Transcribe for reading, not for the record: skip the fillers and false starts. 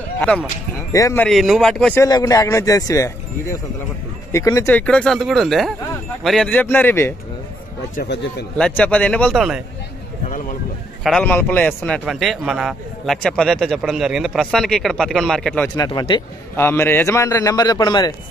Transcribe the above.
అదమ్మా ఏం మరి నువ్వు పట్టుకొచ్చావా లేకుంటే ఎక్కడి నుంచి చేసివే? ఇక్కడ నుంచి ఇక్కడ ఒక సంత కూడా ఉంది. మరి ఎంత చెప్పినారు ఇవి? 1,10,000 చెప్పాను. 1,10,000. ఎన్ని బోల్తా ఉన్నాయి? కడాల మలుపులో వేస్తున్నటువంటి మన 1,10,000 అయితే చెప్పడం జరిగింది. ప్రస్తుతానికి ఇక్కడ పత్తికొండ మార్కెట్లో వచ్చినటువంటి మరి యజమాని నెంబర్ చెప్పండి మరి.